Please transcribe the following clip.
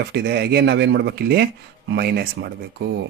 Left ಇದೆ. Again ನಾವೇನು ಮಾಡ್ಬೇಕು? ಇಲ್ಲಿ ಮೈನಸ್ ಮಾಡಬೇಕು.